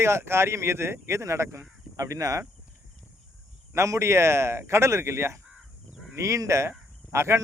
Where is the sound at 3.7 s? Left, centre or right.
Right.